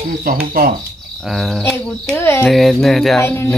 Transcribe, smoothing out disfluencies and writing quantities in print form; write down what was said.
Nè nè.